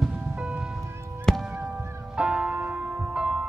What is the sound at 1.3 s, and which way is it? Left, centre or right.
Music, centre.